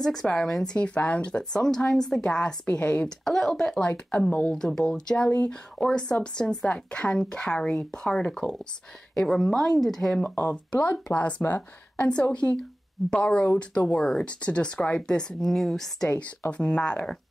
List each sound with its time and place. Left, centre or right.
0.0 s speech: centre
10.2 s speech: left
10.5 s speech: centre